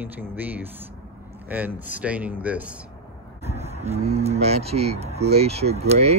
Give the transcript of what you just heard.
Painting these and staining this. Matte Glacier Gray.